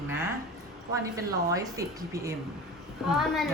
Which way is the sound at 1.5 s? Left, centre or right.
Centre.